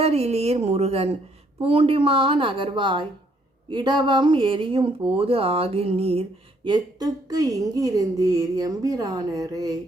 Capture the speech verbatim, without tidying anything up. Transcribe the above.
இலீர் முருகன் பூண்டிமா நகர்வாய் இடவம் எரியும் போது ஆகில் நீர் எத்துக்கு இங்கிருந்தீர் எம்பிரானரே.